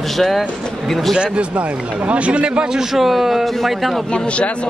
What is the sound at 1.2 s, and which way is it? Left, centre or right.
Speech, right.